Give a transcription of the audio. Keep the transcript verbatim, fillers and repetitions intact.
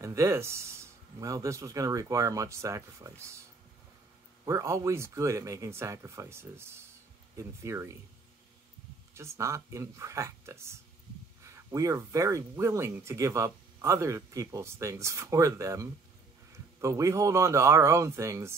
And this, well, this was gonna require much sacrifice. We're always good at making sacrifices, in theory, just not in practice. We are very willing to give up other people's things for them, but we hold on to our own things.